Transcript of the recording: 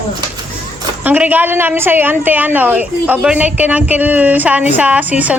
Ang regalo namin sa'yo, ante, ano, overnight kay Uncle Sunny sa season.